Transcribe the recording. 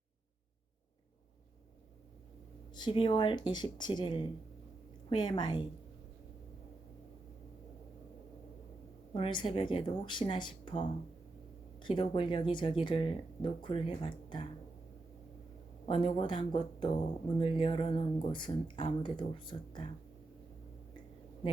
12월 27일 Who am I? 오늘 새벽에도 혹시나 싶어 기도글 여기저기를 노크를 해봤다. 어느 곳 한 곳도 문을 열어놓은 곳은 아무데도 없었다.